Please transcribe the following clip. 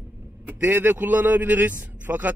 D'de kullanabiliriz. Fakat